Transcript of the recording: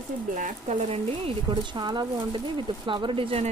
Black colour అండి, ఇది కూడా చాలా బాగుంటుంది with flower design.